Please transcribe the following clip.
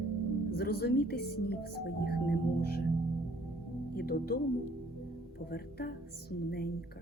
Зрозуміти снів своїх не може і додому поверта сумненька.